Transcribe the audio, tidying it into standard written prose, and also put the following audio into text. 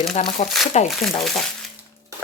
കാരണം കുറച്ച് ടൈറ്റ് ഉണ്ടാവും കേട്ടോ.